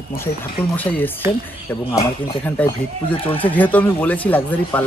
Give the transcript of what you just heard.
মশাই ঠাকুর মশাই এসছেন এবং আমার কিন্তু এখানটায় ভিত পুজো চলছে। যেহেতু আমি বলেছি লাক্সারি।